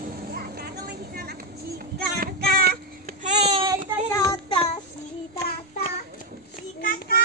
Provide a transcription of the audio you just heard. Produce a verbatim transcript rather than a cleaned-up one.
加讲彼阵啊，是嘎嘎，嘿，多多是嘎嘎，是嘎嘎。